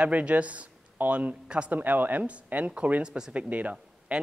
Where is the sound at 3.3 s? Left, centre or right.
Right.